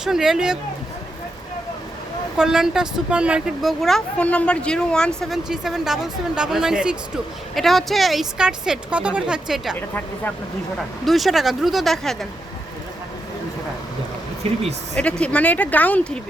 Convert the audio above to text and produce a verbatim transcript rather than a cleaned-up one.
Railway কল্যাণটা super market, Bogura. Phone number zero one seven three seven double seven double nine six two. এটা হচ্ছে skirt set, কত করে থাকছে এটা? এটা থাকতেছে আপনার দুইশো টাকা। দুইশো টাকা। দ্রুত দেখায় দেন। এটা থাকতেছে দুইশো টাকা। Three piece. এটা থি- মানে এটা গাউন থ্রি।